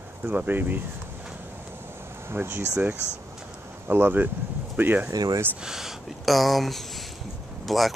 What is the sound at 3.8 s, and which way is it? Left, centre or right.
Speech, right.